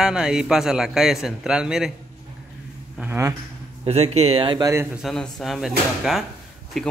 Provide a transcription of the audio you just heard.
Ahí pasa la calle central, mire. Ajá. Yo sé que hay varias personas que han venido acá. Así como